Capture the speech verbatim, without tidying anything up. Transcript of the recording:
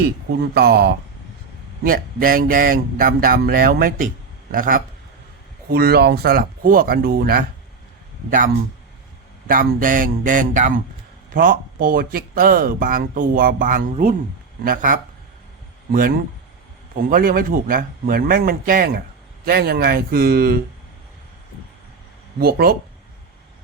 คุณต่อ เนี่ยแดงแดงดำดำแล้วไม่ติดนะครับ คุณลองสลับขั้วกันดูนะ ดำ ดำแดงแดงดำเพราะโปรเจคเตอร์บางตัวบางรุ่นนะครับ เหมือน ผมก็เรียกไม่ถูกนะ เหมือนแม่งมันแกล้งอะ่ะ แกล้งยังไงคือ บวกลบ